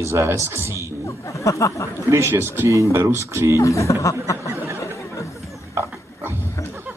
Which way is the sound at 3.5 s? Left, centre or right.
Left.